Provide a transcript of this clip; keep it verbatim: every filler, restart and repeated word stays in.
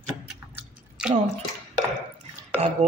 Pronto. Agora.